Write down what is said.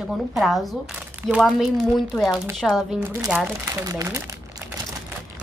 Chegou no prazo e eu amei muito ela, gente. Ela vem embrulhada aqui também.